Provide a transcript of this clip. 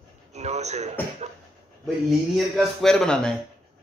No sir. भाई linear का square बनाना है।